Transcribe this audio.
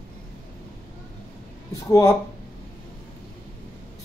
इसको आप।